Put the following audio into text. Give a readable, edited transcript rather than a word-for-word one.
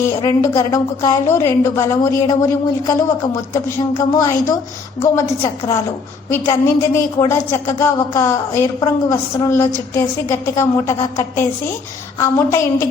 2 గరుడముఖకాయలు, 2 బలమురి ఎడమురి మూలికలు, ఒక ముత్తపు శంఖము, 5 గోమతి చక్రాలు. వీటన్నింటినీ కూడా చక్కగా ఒక ఎరుపు రంగు వస్త్రంలో చుట్టేసి గట్టిగా మూటగా కట్టేసి ఆ మూట ఇంటి